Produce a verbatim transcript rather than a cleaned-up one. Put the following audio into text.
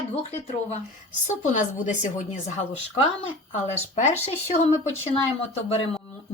Двохлітрова. Суп у нас буде сьогодні з галушками, але ж перше, з чого ми починаємо, то беремо.